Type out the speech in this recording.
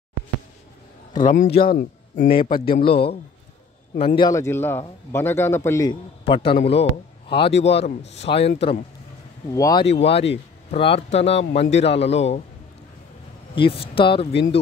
రంజాన్ నేపథ్యంలో నంద్యాల జిల్లా బనగానపల్లి పట్టణంలో ఆదివారం సాయంత్రం వారి వారి ప్రార్థనా మందిరాలలో ఇఫ్తార్ విందు.